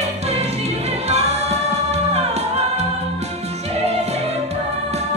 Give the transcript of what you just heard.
She's in love. She's in love.